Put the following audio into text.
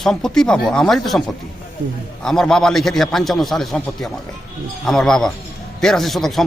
সম্পত্তি পাবো, আমারই তো সম্পত্তি। আমার বাবা লিখে দিয়ে 55 সালে সম্পত্তি আমাকে, আমার বাবা 83 শতক।